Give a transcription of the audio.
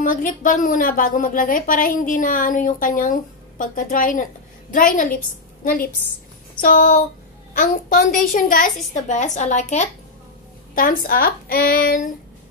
Mag-lip balm muna bago maglagay para hindi na ano yung kanyang pagka-dry na lips. So, ang foundation, guys, is the best. I like it. Thumbs up and